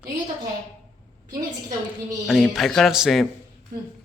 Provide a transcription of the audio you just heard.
얘기해도 돼. 비밀 지키자, 우리 비밀. 아니, 발가락 쌤. 응.